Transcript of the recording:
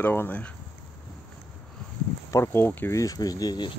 Парковки, видишь, везде есть.